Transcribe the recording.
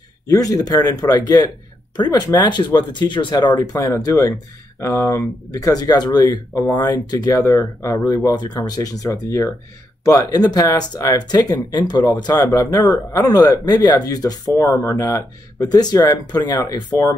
Usually the parent input I get pretty much matches what the teachers had already planned on doing, because you guys are really aligned together really well with your conversations throughout the year. But in the past, I've taken input all the time, but I've never, I don't know that maybe I've used a form or not, but this year I'm putting out a form.